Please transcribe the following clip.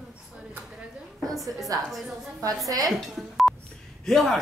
Exato. Pode ser? Relaxa.